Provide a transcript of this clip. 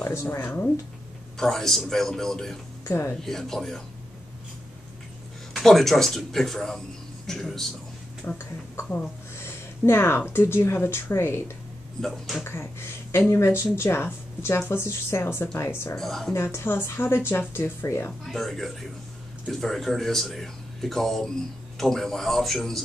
Around. Price and availability. Good. He had plenty of trucks to pick from, choose. So. Okay, cool. Now, did you have a trade? No. Okay. And you mentioned Jeff. Jeff was your sales advisor. Now tell us, how did Jeff do for you? Very good. He was very courteous, and he called and told me of my options.